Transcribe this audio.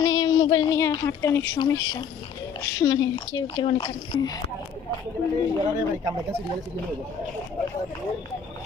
মানে মোবাইল নিয়ে হাঁটতে অনেক সমস্যা, মানে কেউ কেউ অনেক খারাপ।